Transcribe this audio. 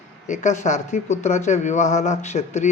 एका सारथीपुत्राच्या विवाहाला क्षत्रिय.